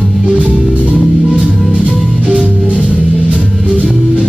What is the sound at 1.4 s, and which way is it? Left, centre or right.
Music, centre.